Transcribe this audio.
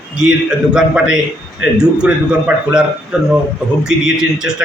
গিয়ে দোকানপাটে জোর করে দোকানপাট খোলার জন্য হুমকি দিয়েছেন, চেষ্টা।